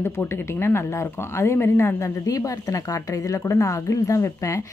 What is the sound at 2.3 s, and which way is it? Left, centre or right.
A woman's voice, left.